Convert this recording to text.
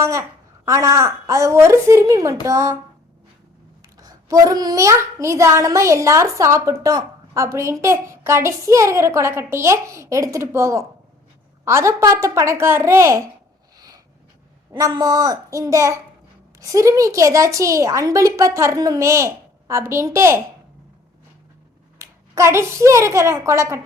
ஆனால் அது ஒரு சிறுமி மட்டும் பொறுமையாக நிதானமாக எல்லாரும் சாப்பிட்டோம் அப்படின்ட்டு கடைசியாக இருக்கிற கொலக்கட்டையை எடுத்துகிட்டு போகும். அதை பார்த்த பணக்காரரு, நம்ம இந்த சிறுமிக்கு ஏதாச்சும் அன்பளிப்பாக தரணுமே அப்படின்ட்டு கடைசியாக இருக்கிற கொலக்கட்டை.